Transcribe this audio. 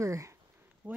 What?